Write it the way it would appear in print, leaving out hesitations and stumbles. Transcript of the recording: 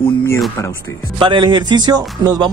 Un miedo para ustedes. Para el ejercicio nos vamos